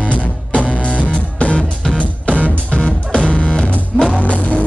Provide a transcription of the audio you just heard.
(no speech)